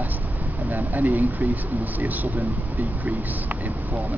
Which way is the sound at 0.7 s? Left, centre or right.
Right.